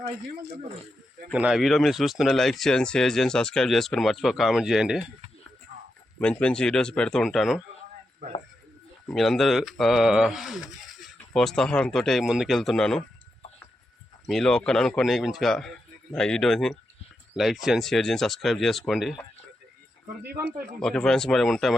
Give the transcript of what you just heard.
ఇంకా నా వీడియో మీరు చూస్తున్న లైక్ చేయండి, షేర్ చేయండి, సబ్స్క్రైబ్ చేసుకుని మర్చిపో కామెంట్ చేయండి. మంచి మంచి వీడియోస్ పెడుతూ ఉంటాను. మీరందరూ ప్రోత్సాహంతో ముందుకెళ్తున్నాను. మీలో ఒక్కరు అనుకొని మంచిగా నా వీడియోని లైక్ చేయండి, షేర్ చేయండి, సబ్స్క్రైబ్ చేసుకోండి. ఓకే ఫ్రెండ్స్, మరి ఉంటా.